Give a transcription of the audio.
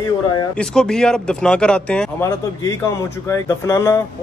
हो रहा है यार। इसको भी यार अब दफना कर आते हैं। हमारा तो अब यही काम हो चुका है, दफनाना।